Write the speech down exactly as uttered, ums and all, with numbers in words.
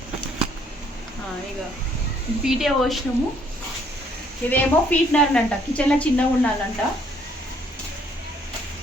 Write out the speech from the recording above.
ఆ, ఇక పీటే పోసినాము. ఇదేమో పీట్నర్ అంట, కిచెన్లో చిన్నగా ఉండాలంట.